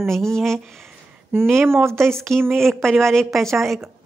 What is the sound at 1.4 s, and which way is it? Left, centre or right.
Speech, right.